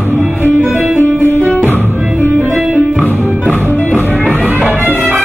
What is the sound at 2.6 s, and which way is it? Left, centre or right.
Music, right.